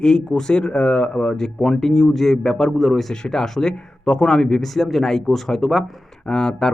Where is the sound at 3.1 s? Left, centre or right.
Centre.